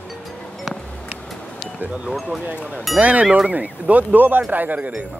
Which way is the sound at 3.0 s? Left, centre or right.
Right.